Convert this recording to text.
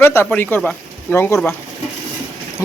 তারপর ই করবা, রং করবা।